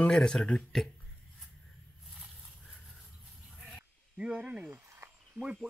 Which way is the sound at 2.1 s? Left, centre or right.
Centre.